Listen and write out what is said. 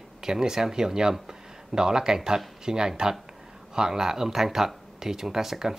khiến người xem hiểu nhầm đó là cảnh thật, hình ảnh thật hoặc là âm thanh thật, thì chúng ta sẽ cần.